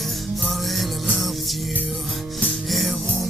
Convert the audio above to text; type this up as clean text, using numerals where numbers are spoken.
Falling in love with you. It won't.